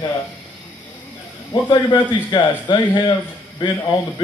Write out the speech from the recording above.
One thing about these guys, they have been on the